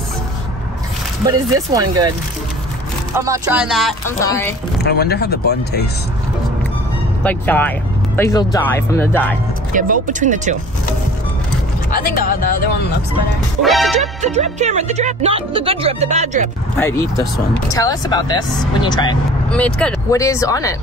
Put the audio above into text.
But is this one good? I'm not trying that. I'm sorry. I wonder how the bun tastes. Like dye. Like you'll die from the dye. Yeah, vote between the two. I think the other one looks better. Oh, the drip, Cameron, the drip. Not the good drip, the bad drip. I'd eat this one. Tell us about this when you try it. I mean, it's good. What is on it?